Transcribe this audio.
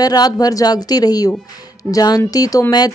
रात भर जागती रही हो। जानती तो मैं।